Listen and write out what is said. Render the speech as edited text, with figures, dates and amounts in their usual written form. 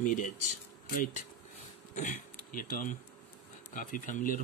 Mirage, right? ये term काफ़ी familiar.